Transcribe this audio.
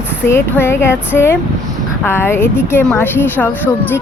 Set হয়ে গেছে। আর এদিকে মাসি সব সবজি।